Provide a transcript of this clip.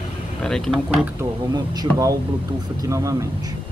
Espera aí que não conectou. Vamos ativar o Bluetooth aqui novamente.